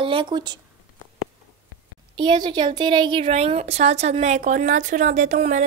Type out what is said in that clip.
लें कुछ। ये तो चलती रहेगी ड्राइंग, साथ साथ मैं एक और नात सुना देता हूँ। मैंने।